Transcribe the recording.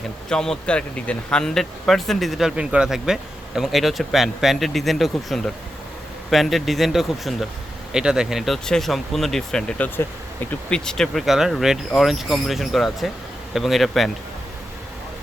চমৎকার একটা design, 100% digital print করা থাকবে। এবং এটা হচ্ছে প্যান্ট, প্যান্টের ডিজাইনটাও খুব সুন্দর, প্যান্টের ডিজাইনটাও খুব সুন্দর। এটা দেখেন, এটা হচ্ছে সম্পূর্ণ ডিফারেন্ট। এটা হচ্ছে একটু পিচ টাইপের colour, red orange combination করা আছে এবং এটা প্যান্ট।